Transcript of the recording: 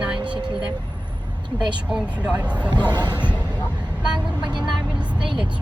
Aynı şekilde 5-10 kilo arasında olmuş oluyor. Ben gruba genel bir liste iletiyorum.